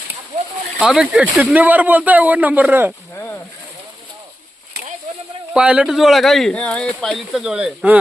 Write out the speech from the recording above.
अबे, कितने बार बोलता है वो नंबर? पायलट जोड़ा काही? हे आहे पायलटचा जोड आहे.